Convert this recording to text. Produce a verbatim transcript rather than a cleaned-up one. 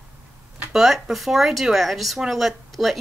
But before I do it, I just want to let, let